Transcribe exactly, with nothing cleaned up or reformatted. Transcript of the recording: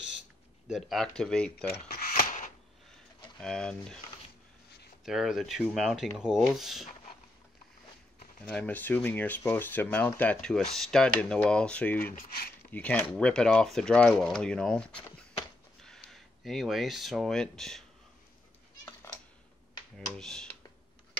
That activate the, and there are the two mounting holes. And I'm assuming you're supposed to mount that to a stud in the wall so you you can't rip it off the drywall, you know. Anyway, so it, there's.